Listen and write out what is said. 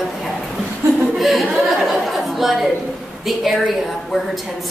The heck? Flooded the area where her 10